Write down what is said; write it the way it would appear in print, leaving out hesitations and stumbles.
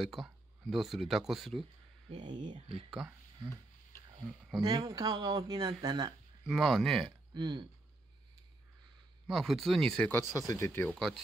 いか。どうする？抱っこする？いやいや。いいか。うん。だいぶ顔が大きなったな。まあね。うん。まあ普通に生活させてておかち。